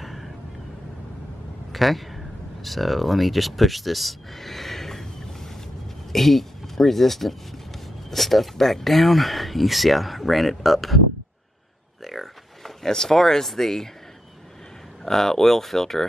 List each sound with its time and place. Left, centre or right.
0.0 s vehicle: centre
1.7 s speech: centre
12.0 s a sound: centre
12.8 s speech: centre
15.0 s speech: centre